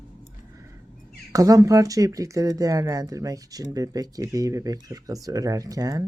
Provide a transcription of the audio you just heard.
Kalan parça iplikleri değerlendirmek için bebek yedeği, bebek hırkası örerken.